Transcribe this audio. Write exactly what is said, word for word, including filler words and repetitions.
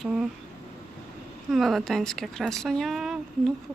Велетенське креслення. Ну,